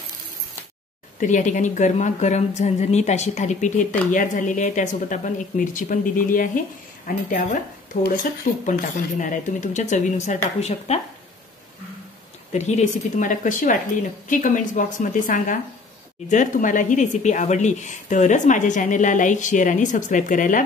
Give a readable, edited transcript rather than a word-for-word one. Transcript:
तर या ठिकाणी गरमागरम झणझणीत अशी थालीपीठ हे तयार झालेले आहे. त्यासोबत आपण एक मिरची पण दिलेली आहे आणि त्यावर थोडंसं तूप पण टाकून घेणार आहे. तुम्ही तुमच्या चवीनुसार टाकू शकता. तर ही रेसिपी तुम्हाला कशी वाटली नक्की कमेंट्स बॉक्समध्ये सांगा. जर तुम्हाला ही रेसिपी आवडली तरच माझ्या चॅनलला लाईक, शेअर आणि सबस्क्राईब करायला.